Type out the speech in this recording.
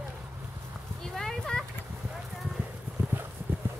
You ready, Pa?